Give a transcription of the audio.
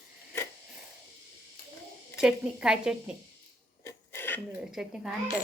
ಚಟ್ನಿ, ಕಾಯಿ ಚಟ್ನಿ, ಚಟ್ನಿ ಕಾಣ್ತದೆ.